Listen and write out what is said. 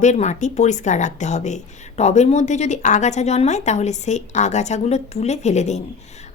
টবের মাটি পরিষ্কার রাখতে হবে। টবের মধ্যে যদি আগাছা জন্মায় তাহলে সেই আগাছাগুলো তুলে ফেলে দিন।